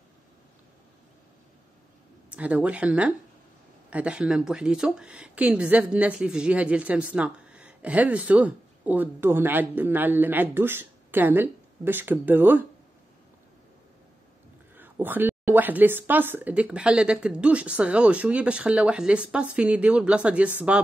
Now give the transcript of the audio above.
هذا هو الحمام، هذا حمام بوحديتو. كاين بزاف د الناس اللي في الجهة ديال تامسنا هرسوه وردوه مع الدوش كامل باش كبروه، وخلاو واحد l'espace ديك بحال داك الدوش صغروه شوية باش خلا واحد l'espace فين يديروا البلاصة ديال الصباب.